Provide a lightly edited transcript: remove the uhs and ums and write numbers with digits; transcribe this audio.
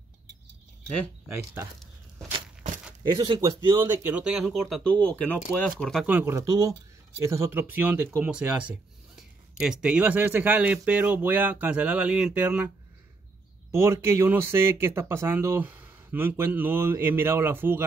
Ahí está. Eso es en cuestión de que no tengas un cortatubo o que no puedas cortar con el cortatubo. Esa es otra opción de cómo se hace. Iba a hacer este jale, pero voy a cancelar la línea interna porque yo no sé qué está pasando. No he mirado la fuga.